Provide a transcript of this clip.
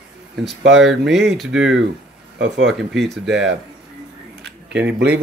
Inspired me to do a fucking pizza dab. Can you believe